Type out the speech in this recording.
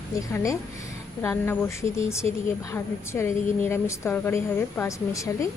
এখানে রান্না বসিয়ে দিয়েছি, এদিকে ভাত হচ্ছে আর এদিকে নিরামিষ তরকারি হবে পাঁচ মিশালি।